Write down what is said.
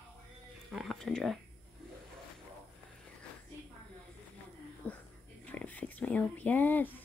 I don't have Tundra. Ugh, I'm trying to fix my LPS.